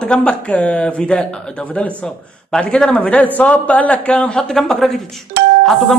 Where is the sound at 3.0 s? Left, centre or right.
Left.